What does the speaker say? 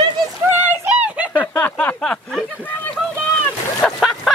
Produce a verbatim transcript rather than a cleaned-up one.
This is crazy! I can barely hold on!